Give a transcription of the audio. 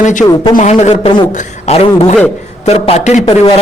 उपमहानगर प्रमुख अरुण घुगे, तर पाटील परिवार.